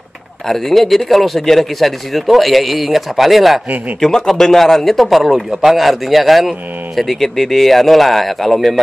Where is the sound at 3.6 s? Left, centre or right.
Right.